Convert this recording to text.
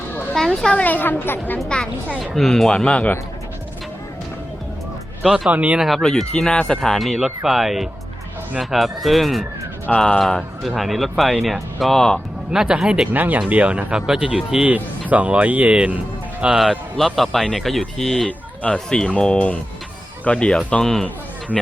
ป้าไม่ชอบอะไรทำจากน้ำตาลไม่ใช่เหรอ อืมหวานมากเลย ก็ตอนนี้นะครับเราอยู่ที่หน้าสถานีรถไฟ นะครับ ซึ่ง สถานีรถไฟเนี่ยก็น่าจะให้เด็กนั่งอย่างเดียวนะครับ ก็จะอยู่ที่ 200 เยน รอบต่อไปเนี่ยก็อยู่ที่4โมง ก็เดี๋ยวต้อง